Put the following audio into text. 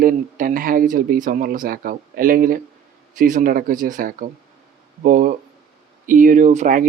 Ten Hag ചിലപ്പോൾ ഈ സമ്മറിൽ സാക്കാവും, അല്ലെങ്കിൽ സീസണിന്റെ ഇടയ്ക്ക് വെച്ച് സാക്കാവും. അപ്പോൾ ഈ ഒരു ഫ്രാങ്ക്